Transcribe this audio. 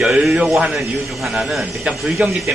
열려고 하는 이유 중 하나는 일단 불경기 때문에.